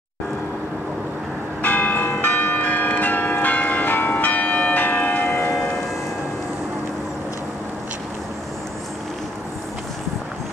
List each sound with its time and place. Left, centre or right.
1.6 s church bell: left